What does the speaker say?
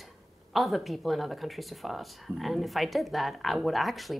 other people in other countries to fart. And if I did that, I would actually